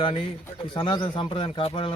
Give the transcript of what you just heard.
కానీ ఈ సనాతన సంప్రదాయాన్ని కాపాడాలని.